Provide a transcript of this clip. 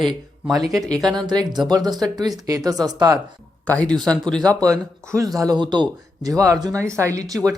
मालिकेत एकानंतर एक जबरदस्त ट्विस्ट येतच असतात. काही दिवसांपूर्वीच आपण खुश झालो होतो जेव्हा अर्जुन आणि सायलीची वट.